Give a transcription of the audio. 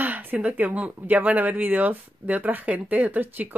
Siento que ya van a ver videos de otra gente, de otros chicos.